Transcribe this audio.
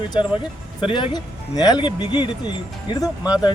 ವಿಚಾರವಾಗಿ ಸರಿಯಾಗಿ ನ್ಯಾಲ್ಗೆ ಬಿಗಿ ಹಿಡಿದು ಮಾತಾಡಿ.